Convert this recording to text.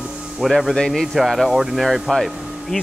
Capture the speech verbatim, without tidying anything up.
Whatever they need to out of ordinary pipe. He's